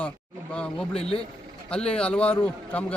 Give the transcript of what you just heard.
ಹೋಬಳಿಯಲ್ಲಿ ಅಲ್ಲಿ ಹಲವಾರು ಕಾಮಗಾರಿ.